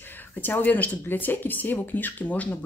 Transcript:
Хотя уверена, что в библиотеке все его книжки можно будет.